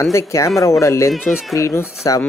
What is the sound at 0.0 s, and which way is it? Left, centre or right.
Speech, left.